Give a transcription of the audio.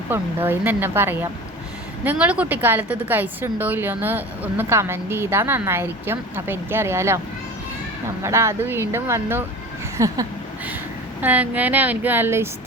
കൊണ്ടുപോയി എന്ന് തന്നെ പറയാം. നിങ്ങൾ കുട്ടിക്കാലത്ത് ഇത് കഴിച്ചിട്ടുണ്ടോ ഇല്ലയോ എന്ന് ഒന്ന് കമൻറ്റ് ചെയ്താൽ നന്നായിരിക്കും. അപ്പോൾ എനിക്കറിയാലോ, നമ്മുടെ അത് വീണ്ടും വന്നു. അങ്ങനെ അവനിക്ക് നല്ല ഇഷ്ടം.